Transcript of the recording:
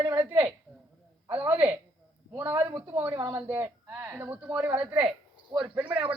வனத்திலே, அதாவது மூணாவது முத்துமோகனி வனம் வந்தேன். இந்த முத்துமோகனி வனத்திலே ஒரு பெண்மணி.